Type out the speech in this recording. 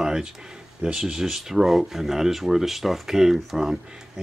This is his throat, and that is where the stuff came from.